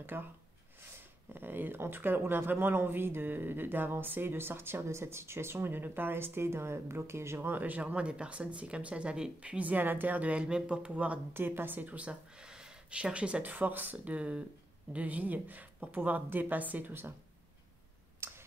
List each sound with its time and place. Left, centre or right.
0.0 s speech: right
7.4 s speech: right
7.8 s speech: right
11.3 s speech: right
13.4 s speech: right
18.2 s clicking: right